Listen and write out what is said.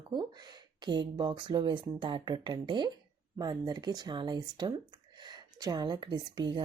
Cake బాక్స్లో వేసిన తాటొట్టు అంటే మా అందరికీ చాలా ఇష్టం. చాలా క్రిస్పీగా.